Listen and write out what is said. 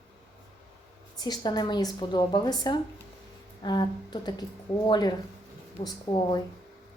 Ці штани мені сподобалися. Тут такий колір бусковий.